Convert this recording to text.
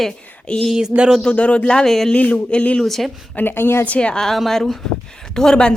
એ દરરોજ તો દરરોજ લાવે એ લીલું છે. અને અહીંયા છે આ અમારું ઢોર બાંધ.